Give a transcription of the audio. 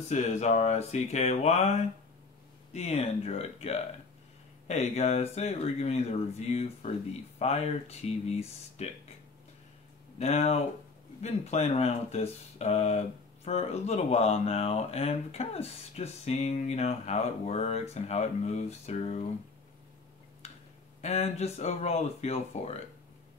This is Ricky, the Android Guy. Hey guys, today we're giving you the review for the FireTV Stick. Now, we've been playing around with this for a little while now, and we're kind of just seeing, you know, how it works and how it moves through, and just overall the feel for it.